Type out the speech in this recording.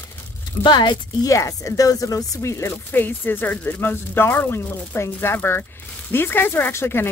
But yes, those little sweet little faces are the most darling little things ever. These guys are actually kind of